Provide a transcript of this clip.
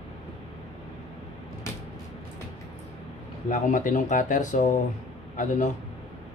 Wala akong matinong cutter, so I don't know.